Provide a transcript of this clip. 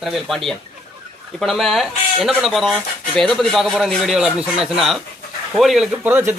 ரத்னவேல் பாண்டியன். இப்போ நம்ம என்ன பண்ண போகிறோம், இப்போ எதை பற்றி பார்க்க போகிறோம் இந்த வீடியோவில் அப்படின்னு சொன்னாச்சுன்னா, கோழிகளுக்கு புரதச்சத்து.